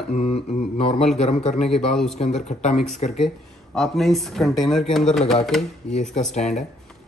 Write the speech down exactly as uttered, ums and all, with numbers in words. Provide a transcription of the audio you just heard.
Normal गर्म करने के बाद उसके अंदर खट्टा मिक्स करके आपने इस कंटेनर के अंदर लगा के, ये इसका स्टैंड है।